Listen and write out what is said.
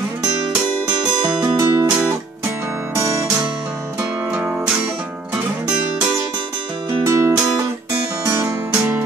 (no speech)